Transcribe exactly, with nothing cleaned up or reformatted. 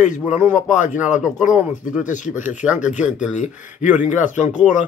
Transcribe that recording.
Facebook, la nuova pagina, la Tocco Roma, vi dovete iscrivere perché c'è anche gente lì. Io ringrazio ancora.